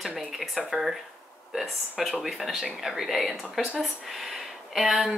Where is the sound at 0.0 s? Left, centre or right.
Centre.